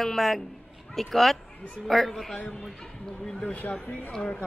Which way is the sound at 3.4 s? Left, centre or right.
Left.